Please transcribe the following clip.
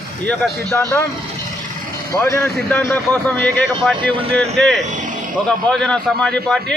ఈ యొక్క సిద్ధాంతం బహుజన సిద్ధాంతం కోసం ఏకైక పార్టీ ఉంది అంటే ఒక బహుజన సమాజ్ పార్టీ.